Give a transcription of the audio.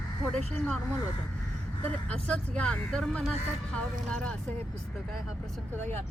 थोडेसे नॉर्मल होतात. तर असंच या अंतर्मनाचा ठाव घेणारं असं हे पुस्तक आहे. हा प्रसंग सुद्धा.